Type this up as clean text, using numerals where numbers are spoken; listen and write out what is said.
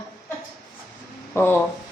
Oo.